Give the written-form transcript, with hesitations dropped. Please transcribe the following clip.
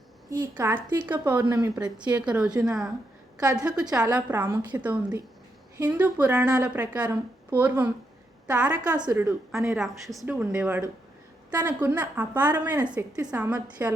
ఈ కార్తీక పౌర్ణమి ప్రత్యేక రోజున కథకు చాలా ప్రాముఖ్యత ఉంది. హిందూ పురాణాల ప్రకారం పూర్వం తారకాసురుడు అనే రాక్షసుడు ఉండేవాడు. తనకున్న అపారమైన శక్తి సామర్థ్యాల.